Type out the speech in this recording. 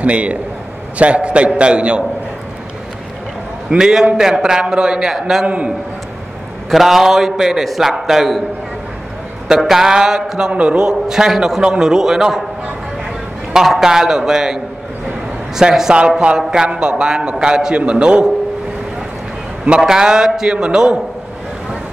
គ្នាឆេះខ្ទេចទៅញោម។ នាងទាំង500នាក់នឹង ក្រោយពេលដែលស្លាប់ទៅ ទៅកើតក្នុងនរក ឆេះនៅក្នុងនរកឯនោះអស់កាលទៅវែង សេះសល់ផលកម្ម បើបានមកកើតជាមនុស្ស មកកើតជាមនុស្ស។